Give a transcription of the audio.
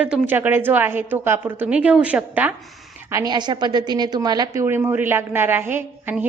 तुमच्याकडे जो आहे तो कापूर तुम्ही घेऊ शकता. आणि अशा पद्धतीने तुम्हाला पिवळी मोहरी लागणार आहे आणि.